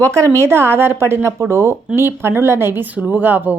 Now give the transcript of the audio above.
ఒకరి మీద ఆధారపడినప్పుడు నీ పనులనేవి సులువుగా అవ్వవు.